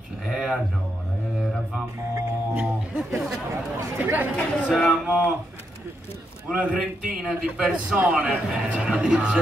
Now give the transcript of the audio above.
E allora, eravamo... Siamo una trentina di persone.